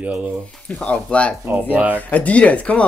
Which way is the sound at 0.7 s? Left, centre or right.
Centre.